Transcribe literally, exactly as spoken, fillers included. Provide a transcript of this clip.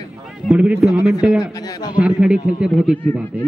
बड़े बड़े टूर्नामेंट सारखाड़ी खेलते बहुत अच्छी बात है।